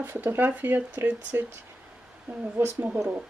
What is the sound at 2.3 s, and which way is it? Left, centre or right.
Speech, right.